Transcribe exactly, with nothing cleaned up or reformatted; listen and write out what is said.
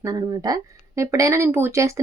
అనమాట. ఎప్పుడైనా నేను పూజ చేస్తున్న.